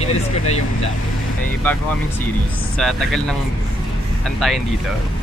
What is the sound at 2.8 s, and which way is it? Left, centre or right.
Speech, centre.